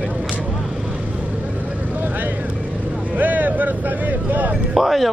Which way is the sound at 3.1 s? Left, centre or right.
Right.